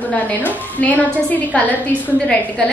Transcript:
నేను వచ్చేసి ఇది కలర్ తీసుకుంది రెడ్ కలర్.